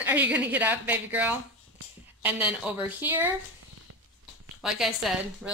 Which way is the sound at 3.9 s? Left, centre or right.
Right.